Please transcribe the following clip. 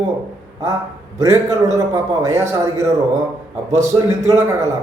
ಬ್ರೇಕಲ್ಲಿ ಹೊಡೆದ್ರೆ ಪಾಪ ವಯಸ್ಸಾಗಿರೋರು ಆ ಬಸ್ಸಲ್ಲಿ ನಿಂತ್ಕೊಳ್ಳೋಕ್ಕಾಗಲ್ಲ.